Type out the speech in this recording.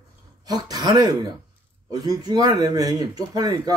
확 다 내요 그냥. 어중중하네 내면 형님 쪽팔리니까.